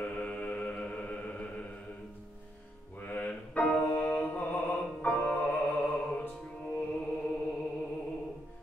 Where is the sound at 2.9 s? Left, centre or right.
Left.